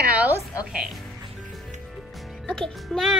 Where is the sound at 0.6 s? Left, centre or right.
Centre.